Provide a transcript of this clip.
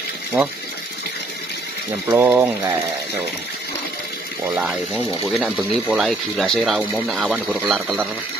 Oh. Nyemplung kae tuh. Polahe mau kuwi nek bengi polahe girase ra umum, nek awan gur kelar-keler.